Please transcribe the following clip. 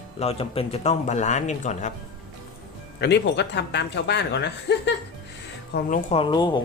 เราจำเป็นจะต้อง balance กันก่อนครับ อันนี้ผมก็ทำตามชาวบ้านก่อนนะ ความรู้ผม